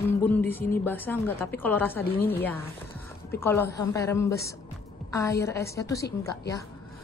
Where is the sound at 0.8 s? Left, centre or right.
Centre.